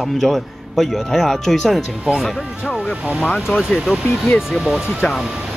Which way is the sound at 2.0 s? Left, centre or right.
Centre.